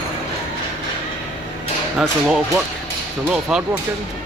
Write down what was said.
That's a lot of work. It's a lot of hard work, isn't it?